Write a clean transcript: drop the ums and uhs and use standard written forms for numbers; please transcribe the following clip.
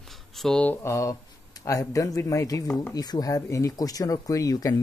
So I have done with my review. If you have any question or query, you can